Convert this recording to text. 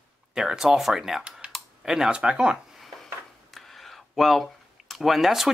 There, it's off right now. And now it's back on. Well, when that switch